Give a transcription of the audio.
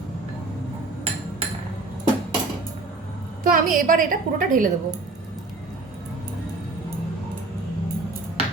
তো আমি এবার এটা পুরোটা ঢেলে দেবো।